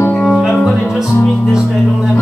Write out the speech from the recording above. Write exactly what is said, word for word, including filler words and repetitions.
I'm going to just speak this, I don't have.